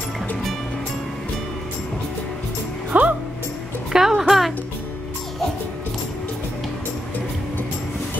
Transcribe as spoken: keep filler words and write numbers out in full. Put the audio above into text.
Huh? Come on.